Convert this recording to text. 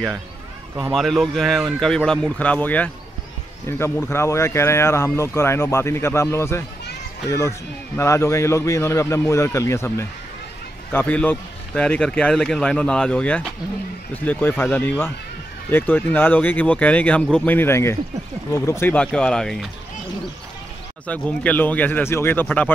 गया है। तो हमारे लोग जो हैं उनका भी बड़ा मूड ख़राब हो गया है, इनका मूड ख़राब हो गया, कह रहे हैं यार हम लोग को राइनो बात ही नहीं कर रहा हम लोगों से, तो ये लोग नाराज़ हो गए। ये लोग भी, इन्होंने भी अपने मुँह इधर कर लिया सबने। काफ़ी लोग तैयारी करके आए लेकिन राइनो नाराज़ हो गया है, इसलिए कोई फ़ायदा नहीं हुआ। एक तो इतनी नाराज़ हो गई कि वो कह रहे हैं कि हम ग्रुप में ही नहीं रहेंगे, तो वो ग्रुप से ही भाग के बाहर आ गई हैं। ऐसा घूम के लोगों की ऐसी तैसी हो गई तो फटाफट।